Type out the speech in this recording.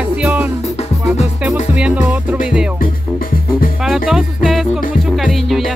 Cuando estemos subiendo otro video. Para todos ustedes con mucho cariño, ya.